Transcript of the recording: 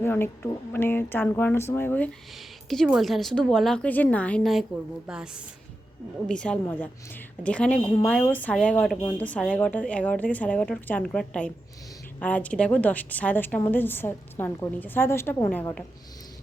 অনেকটু মানে চান করানোর সময় ওকে কিছু বলতে হয় না, শুধু বলা ওকে যে নাই নাই করবো, ব্যাস। ও বিশাল মজা। যেখানে ঘুমায় ও 11:30 পর্যন্ত, 11:30, 11টা থেকে 11:30 ওর চান করার টাইম। আর আজকে দেখো 10, 10:30টার মধ্যে স্নান করে নিয়েছে, 10:30, 10:45।